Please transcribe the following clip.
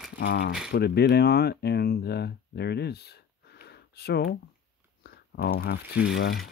Put a bit in on it, and there it is. So I'll have to